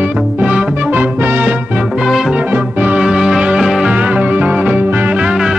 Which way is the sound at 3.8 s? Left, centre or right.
Right.